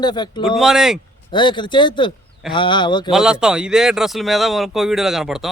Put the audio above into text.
Good morning. ఇక్కడ చేయొద్దు. Okay. మళ్ళీ వస్తాం ఇదే డ్రెస్సుల మీద ఇంకో వీడియోలో కనపడతాం.